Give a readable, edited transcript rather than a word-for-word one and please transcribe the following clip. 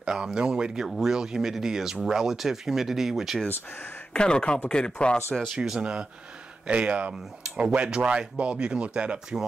The only way to get real humidity is relative humidity, which is kind of a complicated process using a wet-dry bulb. You can look that up if you want.